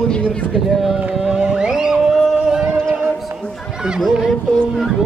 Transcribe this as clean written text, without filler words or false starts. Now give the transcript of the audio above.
Мир взгляд, бьет он.